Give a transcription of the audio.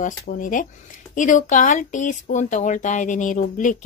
Spoon ಇದೆ. ಇದು 1/4 tea spoon ತಗೊಳ್ತಾ ಇದ್ದೀನಿ ರುಬ್ಲಿಕ್ಕೆ.